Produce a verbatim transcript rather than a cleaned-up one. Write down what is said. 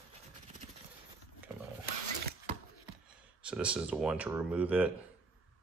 Come on. So this is the one to remove it.